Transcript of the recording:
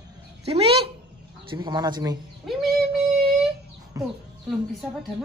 Cimi, Cimi kemana Cimi? Mimi, Mimi. Tuh, belum bisa pada.